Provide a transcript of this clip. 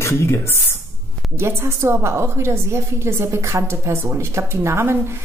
Krieges. Jetzt hast du aber auch wieder sehr viele sehr bekannte Personen. Ich glaube, die Namen